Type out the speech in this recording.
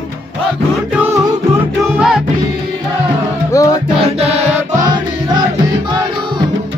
ओ घुटू घुटू पीना, ओ ठंडे पानी।